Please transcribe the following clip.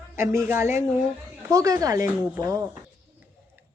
အမေကလည်းငိုဖိုးကဲကလည်းငိုပေါ့။